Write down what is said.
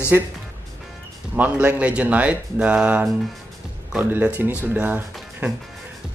Is it Montblanc Legend Night, dan kalau dilihat sini sudah.